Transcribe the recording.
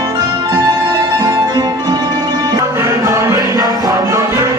(no speech)